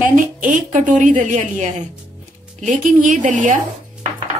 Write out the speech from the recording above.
मैंने एक कटोरी दलिया लिया है, लेकिन ये दलिया